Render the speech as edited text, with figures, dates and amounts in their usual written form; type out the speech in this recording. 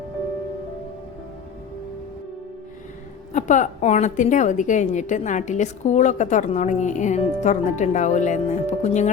അപ്പോൾ ഓണത്തിന്റെ അവധി കഴിഞ്ഞിട്ട് നാട്ടിൽ സ്കൂളൊക്കെ തുറന്നിട്ടുണ്ടാവില്ലേ എന്ന്. അപ്പോൾ കുഞ്ഞുങ്ങൾ.